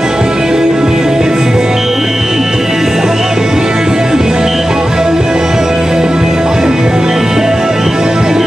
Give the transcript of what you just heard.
It slowly disappears, and when I wake, I'm right there by